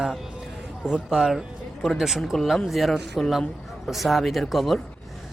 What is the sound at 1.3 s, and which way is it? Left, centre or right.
Speech, centre.